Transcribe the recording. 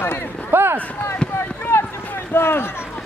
Pas!